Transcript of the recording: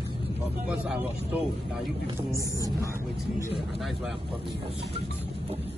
But because I was told that you people are waiting here, and that is why I'm coming here.